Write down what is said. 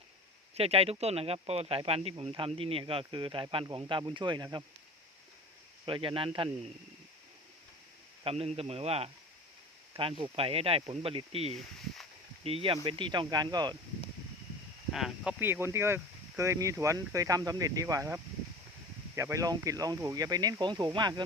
เชื่อใจทุกต้นนะครับเพราะสายพันธุ์ที่ผมทำที่เนี่ยก็คือสายพันธุ์ของตาบุญช่วยนะครับ เพราะฉะนั้นท่าน คำนึงเสมอว่าการปลูกไผ่ให้ได้ผลผลิตที่ ดีเยี่ยมเป็นที่ต้องการก็ ก๊อปปี้คนที่เคยมีสวนเคยทำสำเร็จดีกว่าครับ อย่าไปลองผิดลองถูก อย่าไปเน้นของถูกมากเกิน